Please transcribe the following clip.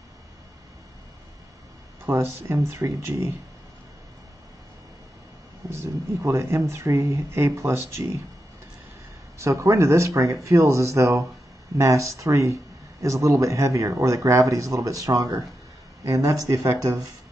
Plus M3G is equal to M3A plus G. So according to this spring, it feels as though mass 3 is a little bit heavier, or the gravity is a little bit stronger. And that's the effect of